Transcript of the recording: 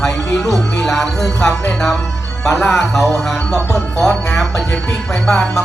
ผมีลูกมีหลานหื้อคำแนะนำ บ่าล่าเขาหันว่าเปิ้นฟ้อนงาม บ่ใจ้ปิ๊กไปบ้านมา